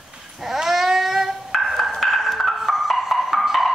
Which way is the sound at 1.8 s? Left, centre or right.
Centre.